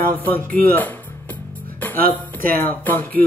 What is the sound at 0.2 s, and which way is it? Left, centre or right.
Speech, left.